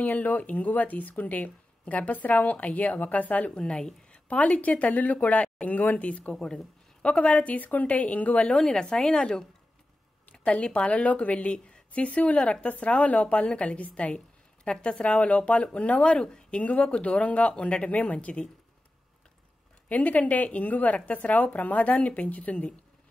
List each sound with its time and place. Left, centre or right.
0.0 s speech: left
3.5 s a woman's voice: centre
8.5 s a woman's voice: centre
19.9 s speech: left